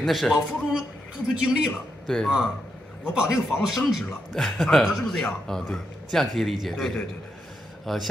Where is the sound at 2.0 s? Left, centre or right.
Centre.